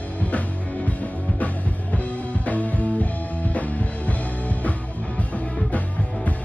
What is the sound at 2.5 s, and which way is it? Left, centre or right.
Music, left.